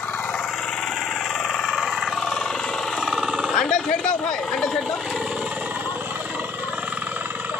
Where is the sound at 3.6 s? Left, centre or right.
Centre.